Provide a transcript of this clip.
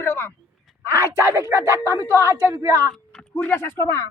আজ যাইবে কিনা দেখতো আমি তো, আজ যাইবে কিনা কুড়িয়া শেষ করবা।